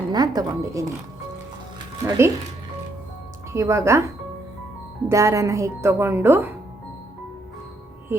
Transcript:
ತಗೊಂಡಿದ್ದೀನಿ ನೋಡಿ. ಇವಾಗ ದಾರನ ಹೀಗೆ ತಗೊಂಡು.